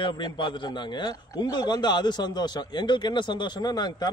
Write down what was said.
அப்படின்னு பார்த்துட்டு இருந்தாங்க. உங்களுக்கு வந்து அது சந்தோஷம். எங்களுக்கு என்ன சந்தோஷம்னா நாங்கள்.